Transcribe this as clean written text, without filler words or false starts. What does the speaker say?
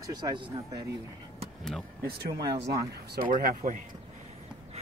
Exercise is not bad either. Nope. It's 2 miles long, so we're halfway.